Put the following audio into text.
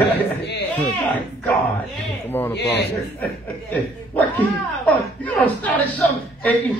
My God. Come on, Apostle. What can you, oh, you done started something. And